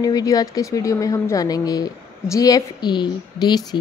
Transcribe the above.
Video. आज के इस वीडियो में हम जानेंगे GFEDC।